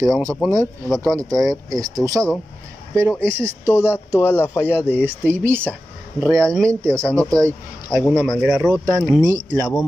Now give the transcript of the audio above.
Que vamos a poner, nos lo acaban de traer usado, pero esa es toda la falla de este Ibiza. Realmente, o sea, no trae alguna manguera rota ni la bomba.